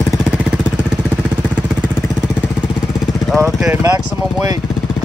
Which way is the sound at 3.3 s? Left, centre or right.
Right.